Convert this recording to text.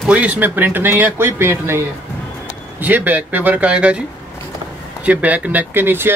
कोई इसमें प्रिंट नहीं है, कोई पेंट नहीं है। ये बैक पे वर्क आएगा जी, ये बैक नेक के नीचे।